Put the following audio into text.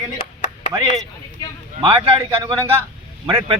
మరి మాట్లాడికి అనుగుణంగా మరి.